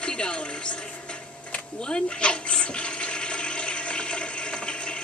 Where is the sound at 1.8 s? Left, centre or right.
Left.